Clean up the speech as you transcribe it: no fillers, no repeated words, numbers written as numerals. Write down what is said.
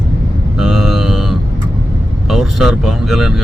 Power star Pawan Kalyan.